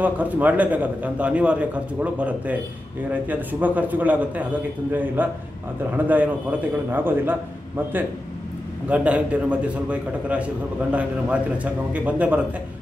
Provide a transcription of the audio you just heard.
ಖರ್ಚು ಮಾಡಲೇಬೇಕಾಗುತ್ತೆ, ಅಂಥ ಅನಿವಾರ್ಯ ಖರ್ಚುಗಳು ಬರುತ್ತೆ. ಈ ರೀತಿ ಅದು ಶುಭ ಖರ್ಚುಗಳಾಗುತ್ತೆ, ಹಾಗಾಗಿ ತೊಂದರೆ ಇಲ್ಲ. ಆ ಥರ ಹಣದ ಏನೋ ಕೊರತೆಗಳನ್ನು ಆಗೋದಿಲ್ಲ. ಮತ್ತು ಗಂಡ ಹೆಂಡತಿಯರ ಮಧ್ಯೆ ಸ್ವಲ್ಪ ಈ ಕಟಕ ರಾಶಿಯಲ್ಲಿ ಸ್ವಲ್ಪ ಗಂಡ ಹೆಂಡತಿಯ ಮಾತಿನ ಚಕಮಕಿ ಬಂದೇ ಬರುತ್ತೆ.